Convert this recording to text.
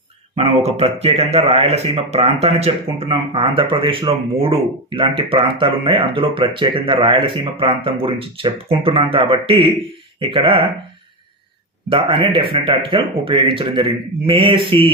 మనం ఒక ప్రత్యేకంగా రాయలసీమ ప్రాంతాన్ని చెప్పుకుంటున్నాం. ఆంధ్రప్రదేశ్లో 3 ఇలాంటి ప్రాంతాలు ఉన్నాయి. అందులో ప్రత్యేకంగా రాయలసీమ ప్రాంతం గురించి చెప్పుకుంటున్నాం కాబట్టి ఇక్కడ ద అనే డెఫినెట్ ఆర్టికల్ ఉపయోగించడం జరిగింది. మేసి.